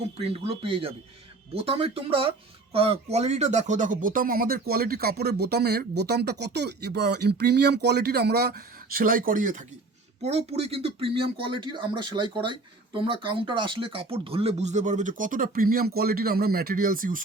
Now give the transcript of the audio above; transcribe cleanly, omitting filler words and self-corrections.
প্রিন্টগুলো পেয়ে যাবে। বোতামের তোমরা কোয়ালিটিটা দেখো, দেখো বোতাম আমাদের কোয়ালিটি কাপড়ের বোতামটা কত প্রিমিয়াম কোয়ালিটির আমরা সেলাই করিয়ে থাকি। পুরোপুরি কিন্তু প্রিমিয়াম কোয়ালিটির আমরা সেলাই করাই। তোমরা কাউন্টার আসলে কাপড় ধরলে বুঝতে পারবে যে কতটা প্রিমিয়াম কোয়ালিটির আমরা ম্যাটেরিয়ালস ইউজ।